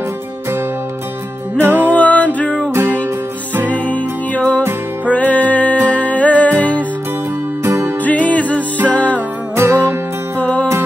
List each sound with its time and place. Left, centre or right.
1.6 s music: right
1.9 s music: left
2.7 s music: right
3.7 s music: left
7.6 s music: right
8.0 s music: left
9.6 s music: right
10.3 s music: centre